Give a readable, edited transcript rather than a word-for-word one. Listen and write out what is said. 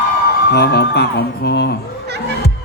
พอหอมปากหอมคอ